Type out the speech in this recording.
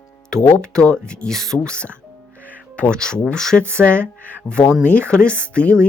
Тобто в Ісуса. Почувши це, вони хрестили.